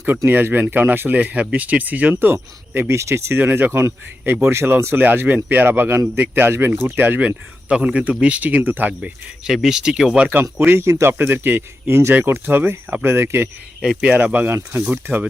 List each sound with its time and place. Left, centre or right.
0.3 s speech: right
7.2 s speech: centre
9.0 s speech: centre
10.2 s speech: right
10.7 s speech: right
14.0 s speech: right